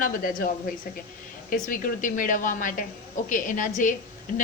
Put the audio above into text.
બધા જવાબ હોઈ શકે કે સ્વીકૃતિ મેળવવા માટે, ઓકે, એના જે.